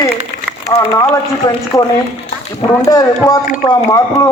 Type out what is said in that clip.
ఆ నాలెడ్జ్ పెంచుకొని ఇప్పుడుండే విప్లవాత్మక మార్పులు.